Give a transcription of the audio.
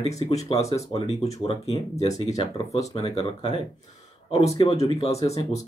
की कुछ classes already कुछ हो रखी हैं, जैसे कि चैप्टर फर्स्ट मैंने कर रखा है, और उसके बाद जो भी क्लासेस हैं।